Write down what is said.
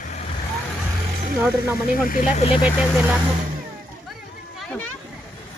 ನೋಡ್ರಿ, ನಾವು ಮನೆಗೆ ಹೊಂಟಿಲ್ಲ, ಇಲ್ಲೇ ಭೇಟಿ ಆದ್ವಿ ಎಲ್ಲಾರು.